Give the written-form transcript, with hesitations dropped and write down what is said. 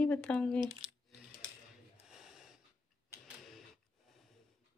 बताऊंगी।